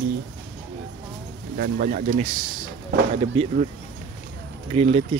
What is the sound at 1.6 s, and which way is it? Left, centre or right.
Speech, right.